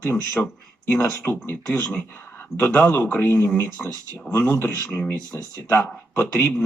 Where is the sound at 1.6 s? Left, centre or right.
Centre.